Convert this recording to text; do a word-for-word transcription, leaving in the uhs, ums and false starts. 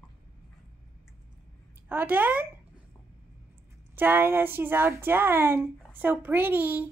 All done? Dinah, she's all done. So pretty.